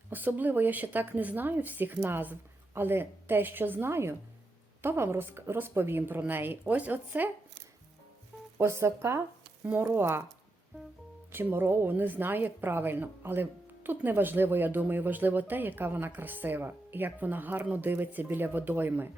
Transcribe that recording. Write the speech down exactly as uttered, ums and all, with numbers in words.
Особливо я ще так не знаю всіх назв, але те, що знаю, то вам розповім про неї. Ось оце осока Моруа. Чи Мороу, не знаю, як правильно, але тут не важливо, я думаю, важливо те, яка вона красива, як вона гарно дивиться біля водойми.